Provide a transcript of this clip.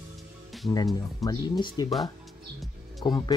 Tingnan nyo, malinis, di ba? Compare.